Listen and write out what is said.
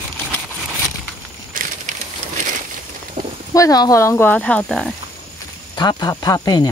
为什么火龙果要套袋？它怕被鸟。